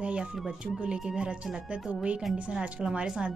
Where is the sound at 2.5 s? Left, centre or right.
Centre.